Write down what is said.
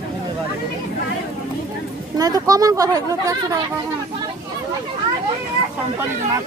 না তো কমান কথা, এগুলো তো 100 টাকা কমান।